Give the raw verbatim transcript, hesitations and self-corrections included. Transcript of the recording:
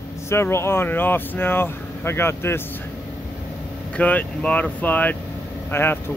Several on and offs now. I got this cut and modified. I have to